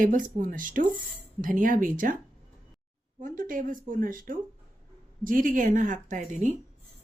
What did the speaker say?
Table ಸ್ಪೂನಷ್ಟು ಧನಿಯಾ ಬೀಜ, 1 table ಸ್ಪೂನಷ್ಟು ಜೀರಿಗೆಯನ್ನು ಹಾಕ್ತಾ ಇದ್ದೀನಿ.